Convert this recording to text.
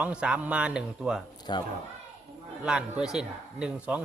2 3มาหนึ่งตัว ครับ ล้านเปอร์เซ็นต์1 2